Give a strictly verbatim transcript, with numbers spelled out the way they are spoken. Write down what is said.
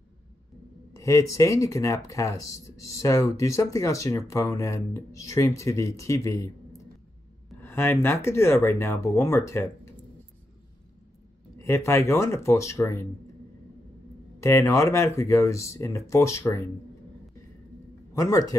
It's saying you can appcast, so do something else on your phone and stream to the T V. I'm not gonna do that right now, but one more tip. If I go into full screen, then it automatically goes into full screen. One more tip.